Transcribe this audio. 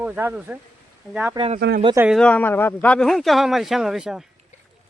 બહુ સારું છે. એટલે આપણે એને તમને બતાવી. જો અમારા ભાભી, ભાભી શું કહેવા અમારી ચેનલ વિશે?